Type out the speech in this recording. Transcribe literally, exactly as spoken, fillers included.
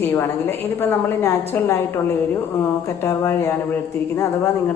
ചെയ്യുവാണെങ്കിൽ, ഇതിപ്പോൾ നമ്മൾ നാച്ചുറലായിട്ടുള്ള ഒരു കറ്റാർവാഴയാണ് ഇവിടെ എടുത്തിരിക്കുന്നത്. അഥവാ നിങ്ങളുടെ